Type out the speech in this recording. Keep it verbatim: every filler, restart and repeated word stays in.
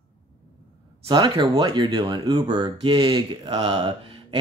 So I don't care what you're doing, Uber, gig, uh,